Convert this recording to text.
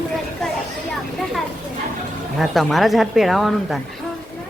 હા, તમારા જ હાથ પહેરાવાનું ને તાન.